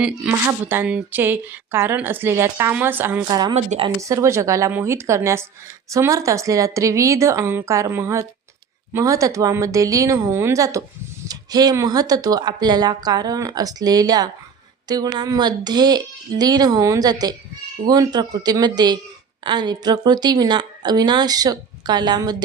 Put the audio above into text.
महाभूतांचे कारण असलेल्या तामस अहंकारामध्ये आणि सर्व जगाला मोहित करण्यास समर्थ असलेल्या त्रिविध अहंकार महतत्वामध्ये लीन होऊन जातो. हे महतत्व आपल्याला कारण असलेल्या त्रिगुणांमध्ये लीन होऊन जाते. गुण प्रकृतीमध्ये आणि प्रकृती विनाशकालामध्ये.